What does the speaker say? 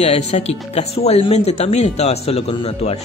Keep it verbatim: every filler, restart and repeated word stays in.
De Saki casualmente también estaba solo con una toalla.